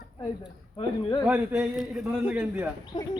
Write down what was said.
এই দে। ওই তুমি, ওই রে, এই ধরেন না কেন দিয়া।